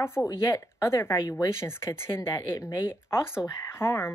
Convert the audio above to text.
Yet other evaluations contend that it may also harm.